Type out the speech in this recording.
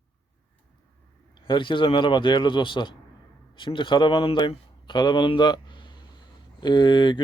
Herkese merhaba değerli dostlar. Şimdi karavanımdayım. Karavanımda.